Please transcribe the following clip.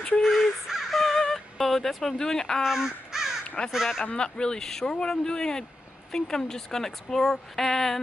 Trees. Ah! So that's what I'm doing. After that, I'm not really sure what I'm doing. I think I'm just gonna explore and